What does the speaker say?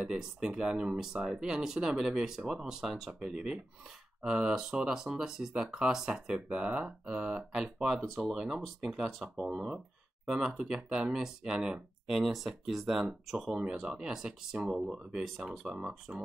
Stringlərin ümumi sayıdır. Yəni neçə dənə belə versiya var, onun sayını çap eləyirik. Sonrasında sizdə K sətirdə əlifba ardıcıllığı ilə bu stringlər çap olunur və məhdudiyyətlərimiz, yəni n-in 8-dən çox olmayacaqdır. Yəni 8 simvollu versiyamız var maksimum.